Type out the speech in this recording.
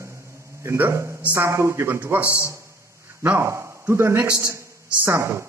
in the sample given to us. Now, to the next sample.